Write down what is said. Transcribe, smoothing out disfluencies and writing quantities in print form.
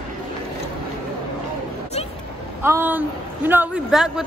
You know, we back with